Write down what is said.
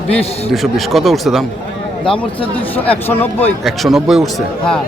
20। 220। কত উঠছে দাম? দাম হচ্ছে 200, 190। 190 উঠছে। হ্যাঁ।